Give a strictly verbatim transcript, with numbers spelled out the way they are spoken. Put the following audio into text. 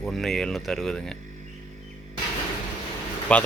ஒன்று எழுநூற்றறுபதுங்க.